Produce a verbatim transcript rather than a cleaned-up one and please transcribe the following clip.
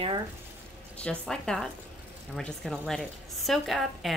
There, just like that. And we're just gonna let it soak up and